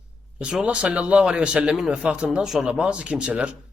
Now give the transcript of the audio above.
Resulullah sallallahu aleyhi ve sellemin vefatından sonra bazı kimseler